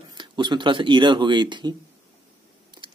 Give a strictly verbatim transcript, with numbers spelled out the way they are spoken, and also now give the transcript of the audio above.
उसमें थोड़ा सा एरर हो गई थी।